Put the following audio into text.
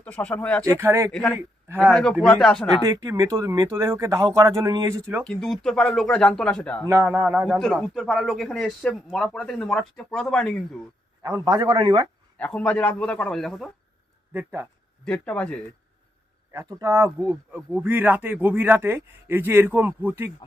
শ্মশান হয়ে আছে। এখানে হ্যাঁ, কেউ পোড়াতে আসে না। এটি একটি মৃতদেহকে দাহ করার জন্য নিয়ে এসেছিল, কিন্তু উত্তর পাড়ার লোকরা জানতো না সেটা। না না না, জানতো না। উত্তর পাড়ার লোক এখানে এসছে মরা পোড়াতে, কিন্তু মরা ঠিকঠাক পোড়াতে পারেনি। কিন্তু এখন বাজে কটা নিবার? এখন বাজে রাত বোধহয় কটা বাজে দেখো তো? 1:30। 1:30 বাজে। এতটা গভীর রাতে এই যে এরকম ভৌতিক।